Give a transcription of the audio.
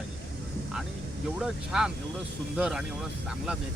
आणि एवढं छान, एवढं सुंदर आणि एवढा चांगला देखावा.